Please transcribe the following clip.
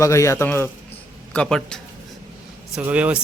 बघा, ही आता कपाट सगळं व्यवस्थित.